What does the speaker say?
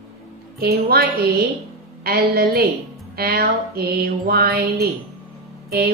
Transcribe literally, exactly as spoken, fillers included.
A Y A L L L A Y L. A.